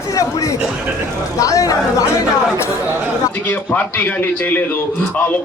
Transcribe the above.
రాజకీయ పార్టీ కానీ చేయలేదు. ఆ.